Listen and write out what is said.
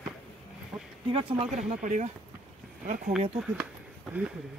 और टिकट संभाल के रखना पड़ेगा, अगर खो गया तो फिर हम भी खो जाएंगे।